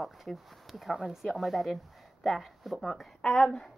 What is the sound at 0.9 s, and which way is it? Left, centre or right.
Speech, centre.